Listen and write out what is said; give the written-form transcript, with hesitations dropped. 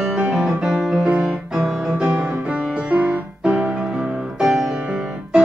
(no speech)